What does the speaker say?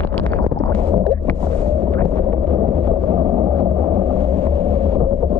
(no speech)